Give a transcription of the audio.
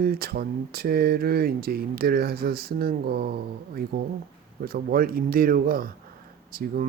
전체를 이제 임대를 해서 쓰는 거이고, 그래서 월 임대료가 지금